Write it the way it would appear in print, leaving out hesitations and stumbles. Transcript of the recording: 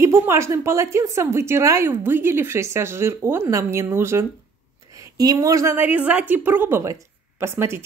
И бумажным полотенцем вытираю выделившийся жир, он нам не нужен. И можно нарезать и пробовать. Посмотрите.